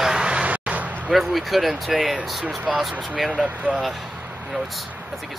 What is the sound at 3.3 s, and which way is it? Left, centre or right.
Speech, right.